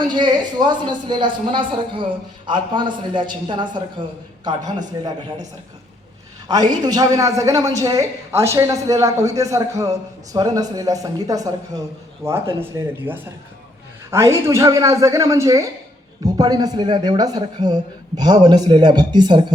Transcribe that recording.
म्हणजे सुवास नसलेल्या सुमनासारखं, आत्मा नसलेल्या चिंतनासारखं, काठा नसलेल्या घड्याळासारखं. आई, तुझ्या विना जगणं म्हणजे आशय नसलेल्या कवितेसारखं, स्वर नसलेल्या संगीतासारखं, वात नसलेल्या दिव्यासारखं. आई, तुझ्या विना जगणं म्हणजे भूपाळी नसलेल्या देवळासारखं, भाव नसलेल्या भक्तीसारखं.